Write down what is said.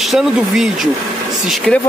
Gostando do vídeo, se inscreva.